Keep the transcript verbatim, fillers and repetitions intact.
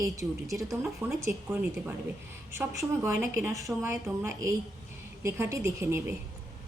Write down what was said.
HUD, যেটা তোমরা ফোনে চেক করে নিতে পারবে। সবসময় গয়না কেনার সময় তোমরা এই লেখাটি দেখে নেবে।